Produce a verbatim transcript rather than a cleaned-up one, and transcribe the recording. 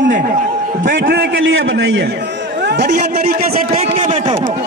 बैठने के लिए बनाई है, बढ़िया तरीके से टेक के बैठो।